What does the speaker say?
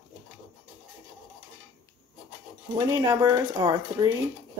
Winning numbers are 3,